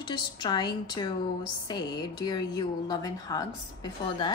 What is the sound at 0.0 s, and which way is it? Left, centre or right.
A woman's voice, centre.